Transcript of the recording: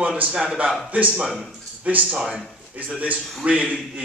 Understand about this moment, this time, is that this really